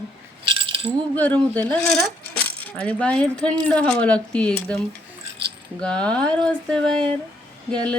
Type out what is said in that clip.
खूप गरम होतंय ना घरात आणि बाहेर थंड हवा लागती, एकदम गार वाजतंय बाहेर. गॅलरी.